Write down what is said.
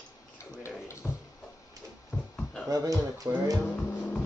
Aquarium. Oh. Rubbing an aquarium?